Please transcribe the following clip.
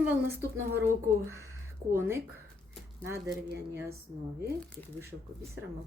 Символ наступного року — коник на дерев'яній основі під вишивку бісером.